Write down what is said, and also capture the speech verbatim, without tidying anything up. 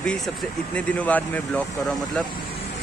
अभी सबसे इतने दिनों बाद मैं ब्लॉग कर रहा हूँ, मतलब।